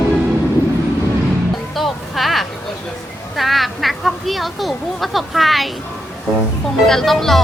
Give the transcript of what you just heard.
ฝนตกค่ะ จากนักท่องเที่ยวสู่ผู้ประสบภัย คงจะต้องรอ